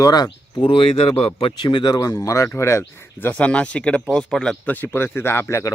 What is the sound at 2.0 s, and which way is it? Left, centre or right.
Speech, left.